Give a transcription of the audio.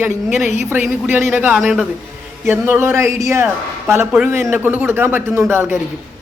ഇങ്ങനെ ഈ ഫ്രെയിമിൽ കൂടിയാണ് ഇതിനെ കാണേണ്ടത് എന്നുള്ള ഒരു ഐഡിയ പലപ്പോഴും എന്നെ കൊണ്ട് കൊടുക്കാൻ പറ്റുന്നുണ്ട് ആൾക്കാർക്ക്.